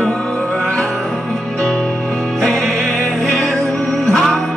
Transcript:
Around and